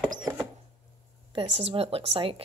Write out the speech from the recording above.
This is what it looks like.